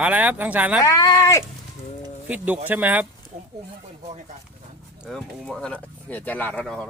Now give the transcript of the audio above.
อะไรครับทางสารครับ ฟิตดุกใช่ไหมครับ อุ้มอุ้มเปิ้นพอให้กัน เอออุ้มฮะนะเนี่ยจะลาดฮะเนาะ